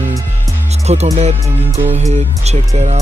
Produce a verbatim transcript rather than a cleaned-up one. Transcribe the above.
Just click on that and you can go ahead and check that out.